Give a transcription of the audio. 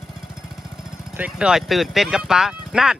เด็กน้อยตื่นเต้นกับปลา นั่น